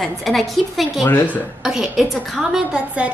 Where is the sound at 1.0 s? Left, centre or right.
Left.